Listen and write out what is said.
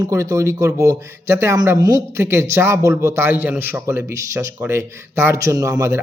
করে তৈরি করব যাতে আমরা মুখ থেকে যা বলবো তাই যেন সকলে বিশ্বাস করে। তার জন্য আমাদের।